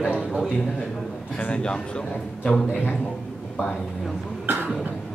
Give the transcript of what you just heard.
Đầu tiên đó là Hay là dòm xuống. Cho huynh đệ hát một bài.